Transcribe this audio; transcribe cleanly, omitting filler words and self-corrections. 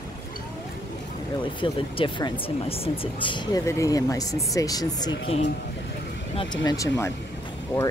I really feel the difference in my sensitivity and my sensation seeking, not to mention my poor